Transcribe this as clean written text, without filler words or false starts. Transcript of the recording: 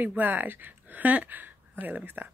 Wash. Okay, let me stop.